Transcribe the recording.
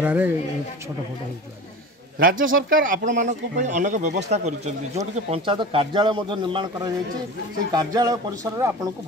ଛୋଟ ଫୋଟ ହେଉଛୁ ଆଜ୍ଞା। ରାଜ୍ୟ ସରକାର ଆପଣମାନଙ୍କ ପାଇଁ ଅନେକ ବ୍ୟବସ୍ଥା କରିଛନ୍ତି, ଯେଉଁଠିକି ପଞ୍ଚାୟତ କାର୍ଯ୍ୟାଳୟ ମଧ୍ୟ ନିର୍ମାଣ କରାଯାଇଛି। ସେଇ କାର୍ଯ୍ୟାଳୟ ପରିସରରେ ଆପଣଙ୍କୁ।